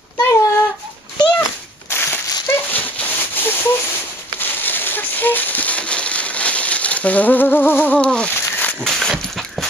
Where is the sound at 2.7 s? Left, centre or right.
Left.